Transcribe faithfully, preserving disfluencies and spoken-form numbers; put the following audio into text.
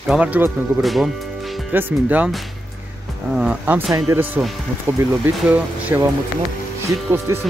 გამარჯობათ მეგობრებო, დღეს მინდა ამ საინტერესო მოწყობილობით შევამოწმო ჟიდკოსტის.